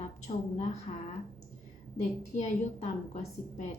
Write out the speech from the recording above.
รับชมนะคะ เด็กที่อายุต่ำกว่า 18